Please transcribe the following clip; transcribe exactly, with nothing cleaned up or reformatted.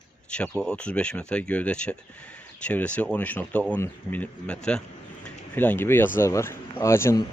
Çapı otuz beş metre, gövde çe- çevresi on üç nokta on metre filan gibi yazılar var. Ağacın.